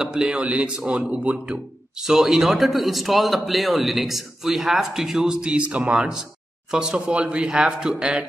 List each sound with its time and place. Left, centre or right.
0.0 s speech: centre
2.0 s a man's voice: centre